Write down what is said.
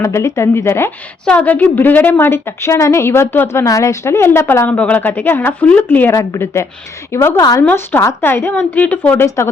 ತಂದಿದ್ದಾರೆ. ಸೊ ಹಾಗಾಗಿ ಬಿಡುಗಡೆ ಮಾಡಿದ ತಕ್ಷಣವೇ ಇವತ್ತು ಅಥವಾ ನಾಳೆ ಅಷ್ಟರಲ್ಲಿ ಎಲ್ಲ ಫಲಾನುಭವಿಗಳ ಖಾತೆಗೆ ಹಣ ಫುಲ್ ಕ್ಲಿಯರ್ ಆಗಿಬಿಡುತ್ತೆ. ಇವಾಗ ಆಲ್ಮೋಸ್ಟ್ ಆಗ್ತಾ ಇದೆ, ಒಂದು 3 to 4 days.